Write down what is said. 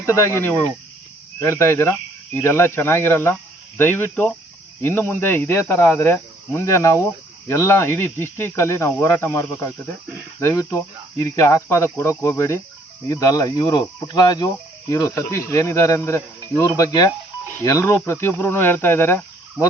ಕೆಟ್ಟದಾಗಿ ನೀವು ಹೇಳ್ತಾ ಇದ್ದೀರಾ, ಇದೆಲ್ಲ ಚೆನ್ನಾಗಿರಲ್ಲ. ದಯವಿಟ್ಟು ಇನ್ನು ಮುಂದೆ ಇದೇ ಥರ ಆದರೆ ಮುಂದೆ ನಾವು ಎಲ್ಲ ಇಡೀ ಡಿಸ್ಟಿಕಲ್ಲಿ ನಾವು ಹೋರಾಟ ಮಾಡಬೇಕಾಗ್ತದೆ. ದಯವಿಟ್ಟು ಇದಕ್ಕೆ ಆಸ್ಪದ ಕೊಡೋಕೆ ಹೋಗಬೇಡಿ. ಇದಲ್ಲ, ಇವರು ಪುಟ್ಟರಾಜು, ಇವರು ಸತೀಶ್ ಏನಿದ್ದಾರೆ ಅಂದರೆ ಇವ್ರ ಬಗ್ಗೆ ಎಲ್ಲರೂ ಪ್ರತಿಯೊಬ್ಬರೂ ಹೇಳ್ತಾ ಇದ್ದಾರೆ.